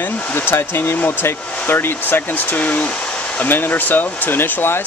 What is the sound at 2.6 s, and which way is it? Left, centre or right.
Speech, left.